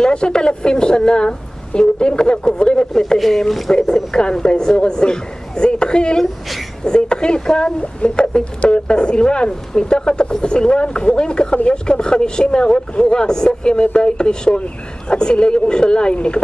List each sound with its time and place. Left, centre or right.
0.0 s speech: left
2.9 s speech: centre
3.9 s speech: centre